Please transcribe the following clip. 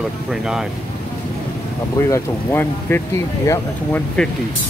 Looks pretty nice. I believe that's a 150. Yep, that's a 150.